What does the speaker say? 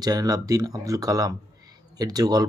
জয়নুল আবেদিন আব্দুল কালাম এর যে গল্প।